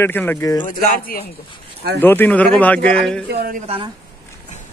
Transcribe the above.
खेलने लग गए, रोजगार चाहिए हमको। दो तीन उधर को भाग गए। बताना।